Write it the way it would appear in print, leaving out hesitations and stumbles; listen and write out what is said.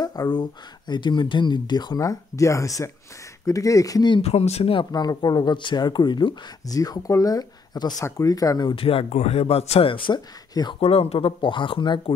আৰু ইতিমধ্যে নিৰ্দেশনা দিয়া হৈছে। গতিকে এইখিনি ইনফৰ্মেশ্যনে আপোনালোকৰ লগত শ্বেয়াৰ কৰিলোঁ। যিসকলে এটা চাকৰিৰ কাৰণে অধীৰ আগ্ৰহেৰে বাট চাই আছে, সেইসকলে অন্ততঃ পঢ়া শুনা কৰি।